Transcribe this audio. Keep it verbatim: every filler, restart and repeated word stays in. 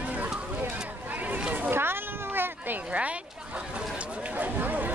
Kind of a rare thing, right?